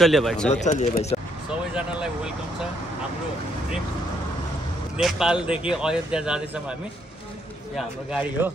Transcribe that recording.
चलिए भाइ, चलिए भाइ। सबैजनालाई welcome छ हाम्रो ट्रिप। नेपालदेखि अयोध्या जाँदैछौँ हामी। यो हाम्रो गाडी हो।